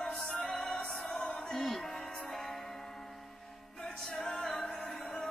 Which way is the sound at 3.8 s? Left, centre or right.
Left.